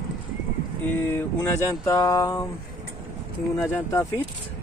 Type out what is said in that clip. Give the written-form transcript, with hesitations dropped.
Una llanta, tengo una llanta Fit.